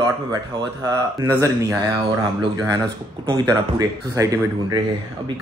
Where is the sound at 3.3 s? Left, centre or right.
Centre.